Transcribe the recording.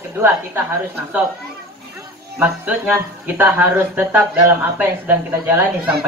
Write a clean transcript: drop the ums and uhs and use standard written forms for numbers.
Kedua, kita harus nasab. Maksudnya kita harus tetap dalam apa yang sedang kita jalani sampai.